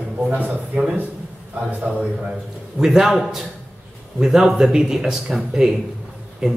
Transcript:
Imponga sanciones al Estado de Israel. Without the BDS campaign.